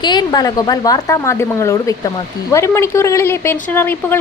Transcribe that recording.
KN Balagopal വാർത്താ മാധ്യമങ്ങളോട് വ്യക്തമാക്കി. വരും മണിക്കൂറുകളിലെ പെൻഷൻ അറിയിപ്പുകൾ.